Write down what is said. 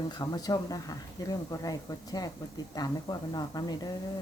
เขามาชมนะคะอย่าลืมกดไลค์กดแชร์กดติดตามแม่ครัวบ้านนอกนำเด้อ